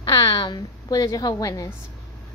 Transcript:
With a Jehovah's Witness.